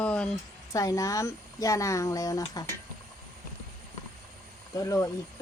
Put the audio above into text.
ใส่น้ำย่านางแล้วนะคะ ก็รออีก